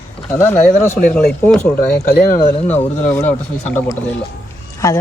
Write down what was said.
அதான் நிறைய தடவை சொல்லியிருக்கேன்ல, இப்பவும் சொல்கிறேன். என் கல்யாணம் ஆனதுலேருந்து நான் ஒரு தடவை கூட அவர்கிட்ட சொல்லி சண்டை போட்டதே இல்லை. அது.